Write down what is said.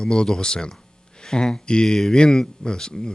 Молодого сина. Мгм. І він